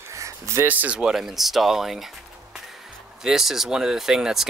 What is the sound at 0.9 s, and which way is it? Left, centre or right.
Speech, centre.